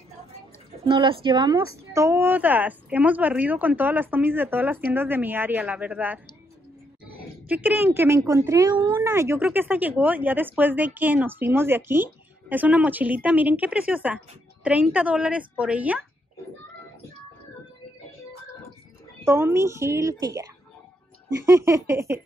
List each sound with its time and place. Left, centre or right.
0.8 s a woman's voice: centre
19.2 s a woman's voice: centre
21.5 s a woman's voice: centre